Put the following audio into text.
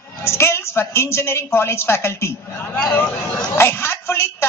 Skills for Engineering College faculty. I heartfully